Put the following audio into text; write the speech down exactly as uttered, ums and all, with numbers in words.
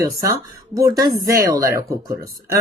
Burada Z olarak okuruz.